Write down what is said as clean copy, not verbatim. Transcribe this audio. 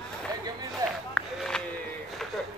Hey, give me that.